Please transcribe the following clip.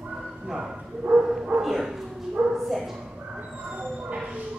No. Here. Sit.